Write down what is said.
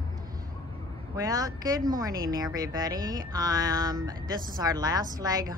Well, good morning, everybody. This is our last leg.